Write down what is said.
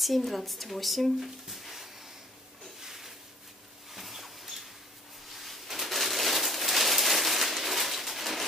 7,28.